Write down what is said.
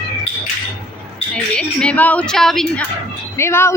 Evet, Meva uçağı.